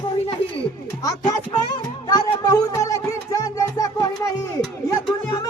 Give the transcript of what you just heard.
कोई नहीं. आकाश में तारे बहुत है, लेकिन चांद जैसा कोई नहीं. ये दुनिया में.